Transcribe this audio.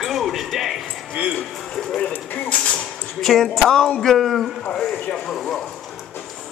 Goo today. Goo. Get rid of the goo. Kentongu. All right, jump a little rope.